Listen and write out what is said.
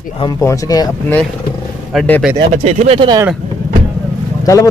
हम पहुंच गए अपने अड्डे पे। ते बच्चे इत्थे बैठे रहन। चल।